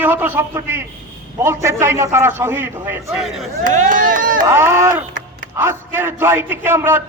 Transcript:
নিহত শব্দটি বলতে চাই না, তারা শহীদ হয়েছে। আর আজকের জয়টিকে আমরা